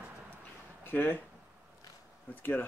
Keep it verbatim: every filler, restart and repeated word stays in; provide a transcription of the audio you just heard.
Okay, let's get a